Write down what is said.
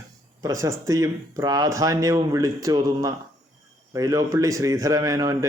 പ്രശസ്തിയും പ്രാധാന്യവും വിളിച്ചോതുന്ന വൈലോപ്പിള്ളി ശ്രീധരമേനോന്റെ.